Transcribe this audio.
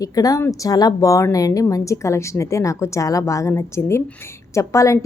ఇక్కడ చాలా బాగున్నాయండి. మంచి కలెక్షన్ అయితే నాకు చాలా బాగా నచ్చింది. చెప్పాలంటే.